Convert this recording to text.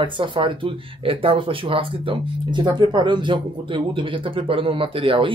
Safari, tudo, tábuas para churrasco. Então, a gente já tá preparando já com conteúdo, a gente já tá preparando um material aí.